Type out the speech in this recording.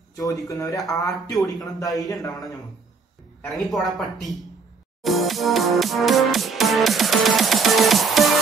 ചോദിക്കുന്നവരെ ആട്ടി ഓടിക്കണം ധൈര്യം ഉണ്ടാവണം ഞമ്മക്ക്. ഇറങ്ങിപ്പോടാ പട്ടി.